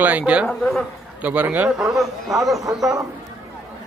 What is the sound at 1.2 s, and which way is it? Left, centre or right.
A man's voice, centre.